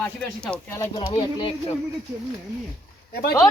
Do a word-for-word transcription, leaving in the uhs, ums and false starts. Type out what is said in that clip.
বাসি বাসি খাও, কে লাগবে না, আমি একলা একশো। এ ভাই।